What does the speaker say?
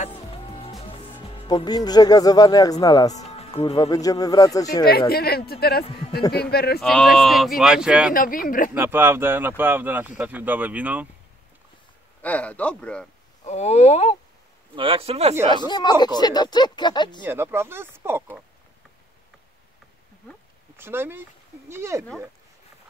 Po bimbrze gazowane jak znalazł. Kurwa, będziemy wracać, nie wiem jak. Tylko ja nie wiem, czy teraz ten bimber rozcieńczać O, tym winem, czy słuchajcie. wino bimbrem. Naprawdę, naprawdę nam się trafił dobre wino. Dobre. Uuu, No jak Sylwester. Nie, no nie mogę się spoko jest. doczekać. Nie, naprawdę jest spoko. Przynajmniej nie jebie.